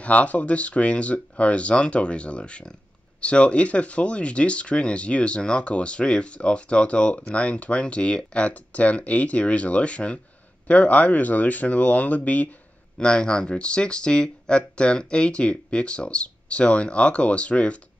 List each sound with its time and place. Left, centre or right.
0.0 s speech: left
12.9 s speech: centre